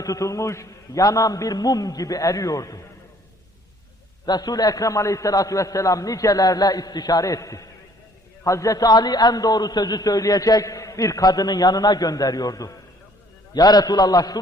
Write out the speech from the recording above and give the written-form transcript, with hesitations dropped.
Tutulmuş, yanan bir mum gibi eriyordu. Resul-i Ekrem Aleyhisselatü Vesselam nicelerle istişare etti. Hazreti Ali en doğru sözü söyleyecek bir kadının yanına gönderiyordu. Ya Resulallah, şu